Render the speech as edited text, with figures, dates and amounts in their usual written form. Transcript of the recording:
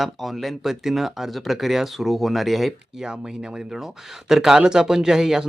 Online पद्धतीनं अर्ज प्रक्रिया सुरू होणारी आहे या महिन्यामध्ये मित्रांनो. तर कालच आपण जे आहे या.